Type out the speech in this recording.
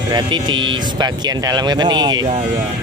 Berarti di sebagian dalam ngeten iki nggih. Ya.